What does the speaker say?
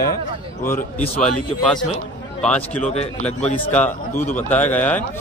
और इस वाली के पास में 5 किलो के लगभग इसका दूध बताया गया है।